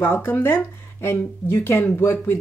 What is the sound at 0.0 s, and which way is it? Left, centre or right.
Speech, left.